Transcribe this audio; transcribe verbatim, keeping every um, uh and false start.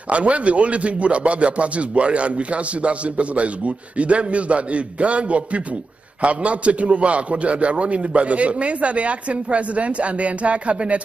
And when the only thing good about their party is Buhari, and we can't see that same person that is good, it then means that a gang of people have now taken over our country and they are running it by themselves. It means that the acting president and the entire cabinet